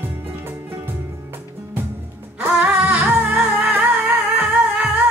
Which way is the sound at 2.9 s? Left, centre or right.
Right.